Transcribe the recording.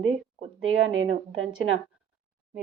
కొద్దిగా నేను దంచిన.